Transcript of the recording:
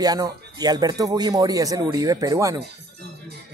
Y Alberto Fujimori es el Uribe peruano.